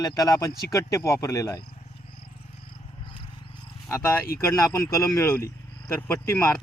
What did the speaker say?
त्याला आपण चिकट टेप वापरलेला आहे. आता इकडनं आपण कलम मिळवली तर पट्टी मार.